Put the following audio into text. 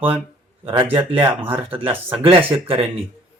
पण राज्यातल्या, महाराष्ट्रातल्या सगळ्या शेतकऱ्यांनी.